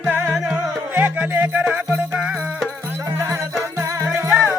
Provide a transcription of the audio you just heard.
లేక లేక రా కొడుకా. అయ్యా.